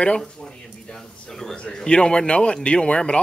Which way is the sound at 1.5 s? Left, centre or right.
Centre.